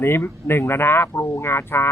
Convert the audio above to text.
นี้หนึ่งแล้วนะพลูงาช้